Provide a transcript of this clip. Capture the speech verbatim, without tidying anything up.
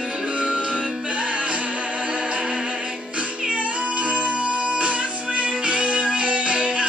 Look back. Yes, we're nearing.